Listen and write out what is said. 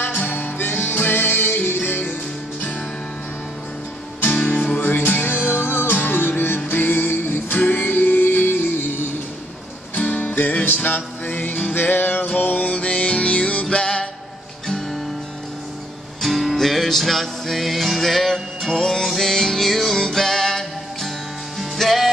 Been waiting for you to be free. There's nothing there holding you back. There's nothing there holding you back.